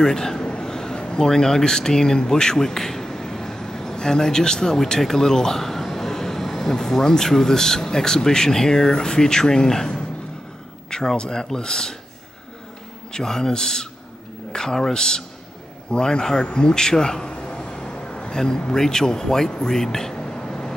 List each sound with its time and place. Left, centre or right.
0.0 s speech: centre
10.9 s a man's voice: left
13.1 s a man's voice: centre
17.0 s a sound: left